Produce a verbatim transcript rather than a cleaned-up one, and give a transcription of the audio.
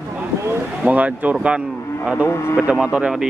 Menghancurkan atau sepeda motor yang di.